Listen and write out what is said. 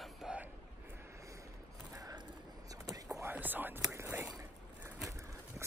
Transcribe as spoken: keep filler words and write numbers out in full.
But uh, it's all pretty quiet, the sign's pretty lean. Looks